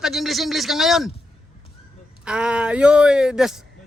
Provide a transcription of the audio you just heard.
Nag-English-English ka ngayon? Ah, you this.